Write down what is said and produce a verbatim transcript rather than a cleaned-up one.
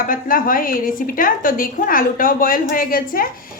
পাতলা হয় এই রেসিপিটা। তো দেখুন, আলুটাও বয়েল হয়ে গেছে।